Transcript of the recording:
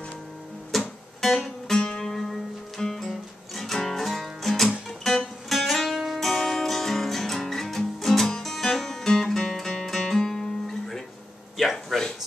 Ready? Yeah, ready.